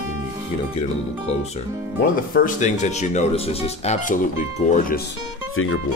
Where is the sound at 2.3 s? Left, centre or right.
Left.